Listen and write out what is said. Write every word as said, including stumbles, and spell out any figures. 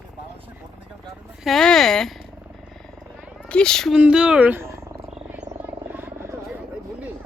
হ্যাঁ, কি সুন্দর।